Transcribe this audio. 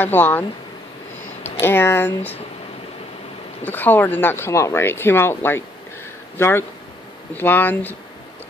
Blonde, and the color did not come out right. It came out like dark blonde.